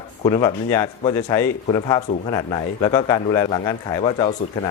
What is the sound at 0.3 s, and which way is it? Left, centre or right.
Speech, centre.